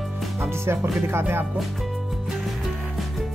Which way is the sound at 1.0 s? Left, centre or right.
Right.